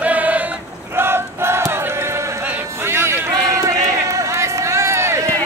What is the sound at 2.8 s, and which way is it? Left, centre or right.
Music, right.